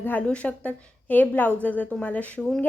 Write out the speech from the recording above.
घालू शकतात. हे ब्लाऊज जर तुम्हाला शिवून.